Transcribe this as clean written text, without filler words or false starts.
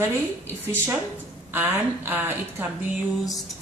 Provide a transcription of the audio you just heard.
Very efficient and it can be used.